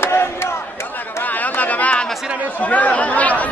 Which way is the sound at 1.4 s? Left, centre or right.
Left.